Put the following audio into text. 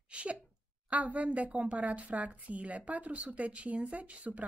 Și avem de comparat fracțiile 450 supra